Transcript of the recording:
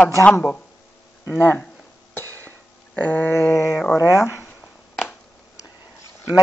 Jumbo. Ναι. Ωραία.